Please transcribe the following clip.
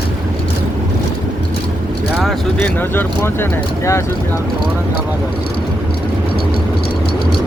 જ્યાં સુધી નજર પહોંચે ને ત્યાં સુધી આખું ઔરંગાબાદ જ છે.